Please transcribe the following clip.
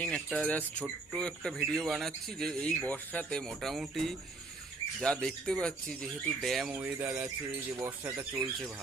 একটা জাস্ট ছোট্ট একটা ভিডিও বানাচ্ছি যে এই বর্ষাতে মোটামুটি যা দেখতে পাচ্ছি, যেহেতু ড্যাম ওয়েদার আছে, যে বর্ষাটা চলছে।